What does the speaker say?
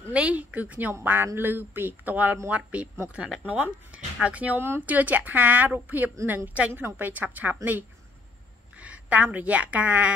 នេះគឺខ្ញុំបានឮពីផ្ទាល់មាត់ពីមុខថ្នាក់ដឹកនាំ ហើយខ្ញុំជឿជាក់ថារូបភាពនឹងចេញក្នុងពេលឆាប់ៗនេះ តាមរយៈការ